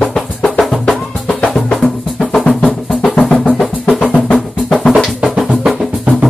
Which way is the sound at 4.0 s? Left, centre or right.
Left.